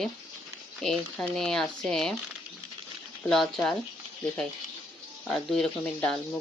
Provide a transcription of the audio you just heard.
এখানে আছে পোলাও চাল দেখাই, আর দুই রকমের ডাল, মুগ।